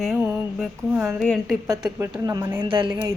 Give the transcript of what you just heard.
ಹೋಗಬೇಕು. ಅಂದರೆ 8:20ಕ್ಕೆ ಬಿಟ್ಟರೆ ನಮ್ಮ ಮನೆಯಿಂದ ಅಲ್ಲಿಗೆ.